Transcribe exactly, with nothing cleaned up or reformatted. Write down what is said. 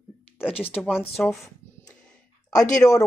Just a once-off. I did order